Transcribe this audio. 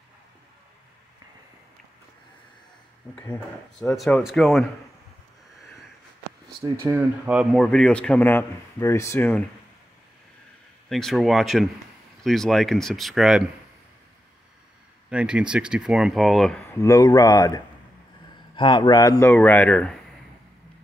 Okay, so that's how it's going. Stay tuned. I'll have more videos coming up very soon. Thanks for watching. Please like and subscribe. 1964 Impala, low rod, hot rod, low rider.